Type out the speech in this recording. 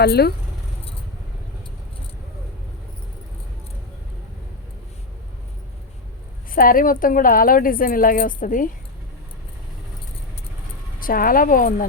పళ్ళు. శారీ మొత్తం కూడా all over design ఇలాగే వస్తుంది. చాలా బాగుందండి.